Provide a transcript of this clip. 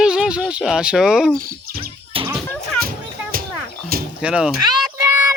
আসো আসো আসো। কেন?